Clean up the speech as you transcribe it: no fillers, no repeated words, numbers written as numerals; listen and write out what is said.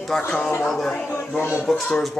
.com, all the normal bookstores.